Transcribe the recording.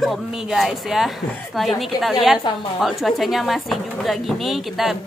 Pop mie guys ya. Setelah ini kita lihat kalau cuacanya masih juga gini, kita.